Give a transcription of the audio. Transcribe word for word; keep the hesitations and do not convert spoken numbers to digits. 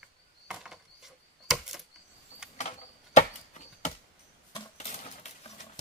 (no speech)